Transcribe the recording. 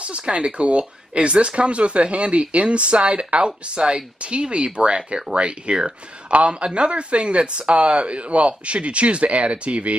This is kind of cool is this comes with a handy inside-outside TV bracket right here. Another thing that's, well, should you choose to add a TV,